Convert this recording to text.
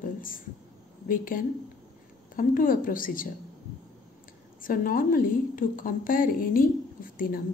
We can come to a procedure. So normally to compare any of the numbers,